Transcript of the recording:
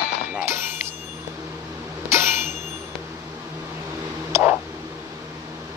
Nice.